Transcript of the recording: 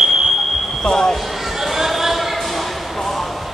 Foul.